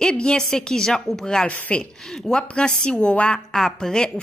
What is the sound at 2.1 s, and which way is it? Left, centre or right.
A woman's voice, centre.